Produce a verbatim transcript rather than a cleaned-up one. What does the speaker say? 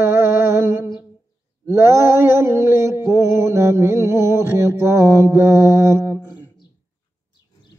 لا يملكون منه خطابا.